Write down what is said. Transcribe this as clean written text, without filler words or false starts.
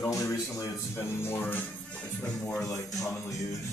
Only recently it's been more like commonly used.